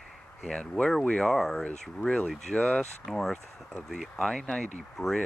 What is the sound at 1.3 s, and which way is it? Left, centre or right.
Speech, centre.